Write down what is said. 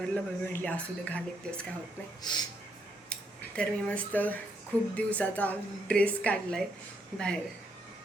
Mummy म्हटली असू दे, घाल एक दिवस, काय होत नाही. तर मी मस्त खूप दिवसाचा ड्रेस काढला आहे बाहेर.